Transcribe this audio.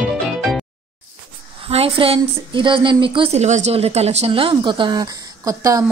hi friends, ఈరోజు నేను మీకు సిల్వర్ జ్యువెలరీ కలెక్షన్లో ఇంకొక కొత్త